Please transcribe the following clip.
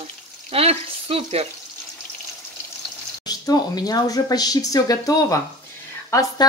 Ах, супер! Что, у меня уже почти все готово. Осталось.